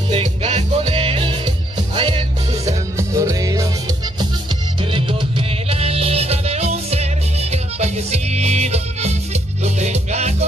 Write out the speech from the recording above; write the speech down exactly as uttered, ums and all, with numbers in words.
Tenga con él ahí en tu santo reino. Que recoge el alma de un ser que ha fallecido, lo tenga con